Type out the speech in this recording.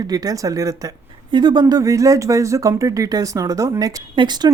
Details ಅಲ್ಲಿರುತ್ತೆ. ಇದು ಬಂದು village wise complete details ನೋಡೋದು. ನೆಕ್ಸ್ಟ್.